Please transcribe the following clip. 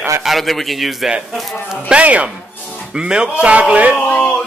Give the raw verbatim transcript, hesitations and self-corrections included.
I, I don't think we can use that. Bam! Milk chocolate.